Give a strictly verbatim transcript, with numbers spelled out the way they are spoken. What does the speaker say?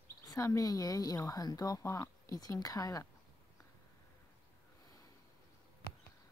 上面也有很多花已经开了。